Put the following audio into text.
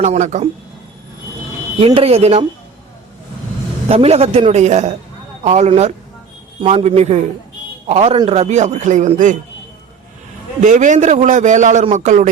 வணக்கம். இன்றைய தினம் தமிழகத்தினுடைய ஆளுநர் மாண்புமிகு RN Ravi அவர்களை தேவேந்திரகுல வேளாளர் மக்களுடைய